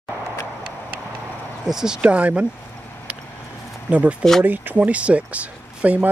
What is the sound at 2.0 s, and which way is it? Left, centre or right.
Speech, right.